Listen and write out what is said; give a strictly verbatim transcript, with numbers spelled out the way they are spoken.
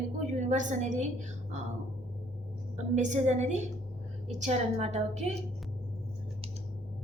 మీకు యూనివర్స్ అనేది మెసేజ్ అనేది ఇచ్చారనమాట. ఓకే.